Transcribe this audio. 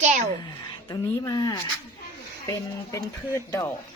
แก้ว ตรงนี้มาเป็นพืชดอก